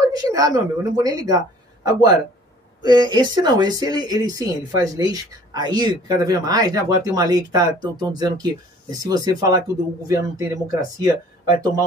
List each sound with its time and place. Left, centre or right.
0.0 s speech: centre
2.8 s speech: centre